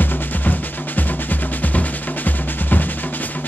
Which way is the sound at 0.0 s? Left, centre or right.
Left.